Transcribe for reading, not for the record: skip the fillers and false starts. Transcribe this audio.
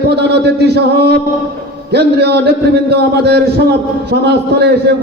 প্রধান অতিথি সহ কেন্দ্রীয় নেতৃবৃন্দ আমাদের সমাজস্থলে এসে।